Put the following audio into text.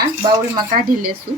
બાઉલમાં કાઢી લેશું.